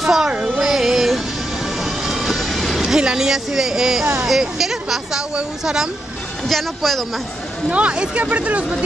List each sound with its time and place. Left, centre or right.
0.0 s music: centre
2.0 s vehicle: centre
2.9 s speech: centre
6.4 s speech: centre
7.7 s speech: right